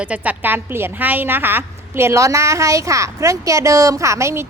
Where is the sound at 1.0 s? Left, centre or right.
Right.